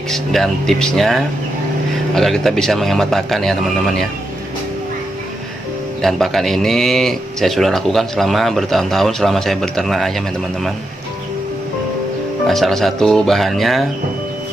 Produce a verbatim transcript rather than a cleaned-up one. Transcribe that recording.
Dan tipsnya agar kita bisa menghemat pakan ya teman-teman ya. Dan pakan ini saya sudah lakukan selama bertahun-tahun selama saya beternak ayam ya teman-teman. Nah, salah satu bahannya.